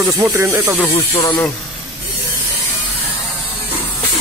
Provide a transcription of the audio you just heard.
Предусмотрен, это в другую сторону.